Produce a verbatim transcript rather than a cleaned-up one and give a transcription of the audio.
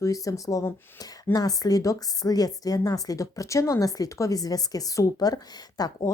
Цим словом. Наслідок, следствие, наслідок, причинно-наслідкові зв'язки. Супер. Так,.